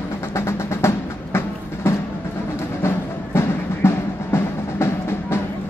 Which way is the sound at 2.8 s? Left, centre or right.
Left.